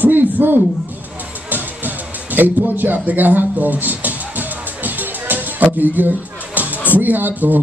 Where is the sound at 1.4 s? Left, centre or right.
Right.